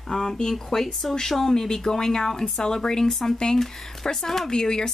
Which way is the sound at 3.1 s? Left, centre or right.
Centre.